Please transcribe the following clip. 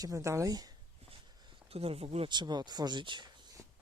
Idziemy dalej. Tunel w ogóle trzeba otworzyć.